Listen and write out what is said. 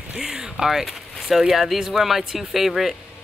Alright, so yeah, these were my two favorite.